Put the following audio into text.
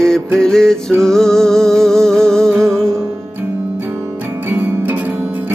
ফেলেছ।